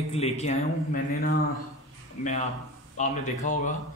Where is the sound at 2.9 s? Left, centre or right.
Centre.